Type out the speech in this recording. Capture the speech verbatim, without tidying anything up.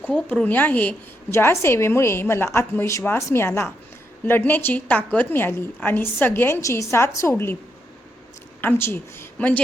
खूप ऋणी आहे, ज्या सेवेमुळे मला आत्मविश्वास मिळाला, लढण्याची ताकद मिळाली आणि सगळ्यांची साथ सोडली आमची. म्हणजे.